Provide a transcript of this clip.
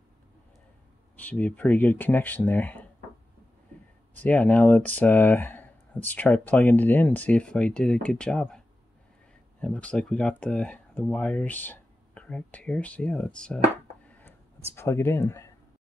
Should be a pretty good connection there. So yeah, now let's try plugging it in and see if I did a good job. It looks like we got the wires correct here. So yeah, let's plug it in.